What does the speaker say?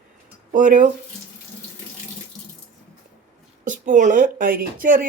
ഒരു സ്പൂണ് അരി, ചെറിയ.